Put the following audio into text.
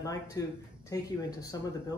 I'd like to take you into some of the buildings.